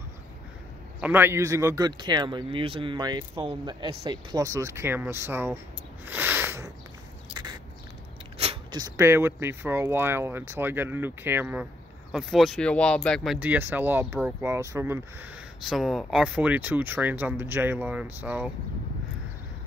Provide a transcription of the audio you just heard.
I'm not using a good camera. I'm using my phone, the S8 Plus's camera, so just bear with me for a while until I get a new camera. Unfortunately, a while back, my DSLR broke while I was filming some R42 trains on the J line, so.